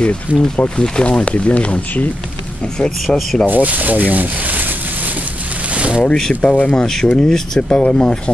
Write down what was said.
Et tout le monde croit que Mitterrand était bien gentil. En fait, ça, c'est la Rose Croyance. Alors lui, c'est pas vraiment un sioniste, c'est pas vraiment un franc.